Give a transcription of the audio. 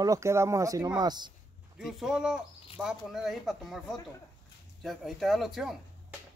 No los quedamos así nomás. De un solo vas a poner ahí para tomar foto. Ya, ahí te da la opción.